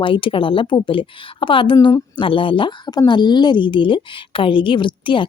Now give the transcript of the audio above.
White കളറിലെ പൂപ്പൽ. അപ്പോൾ അതൊന്നും നല്ലതല്ല. അപ്പോൾ നല്ല രീതിയിൽ കഴുകി വൃത്തിയാക്കി.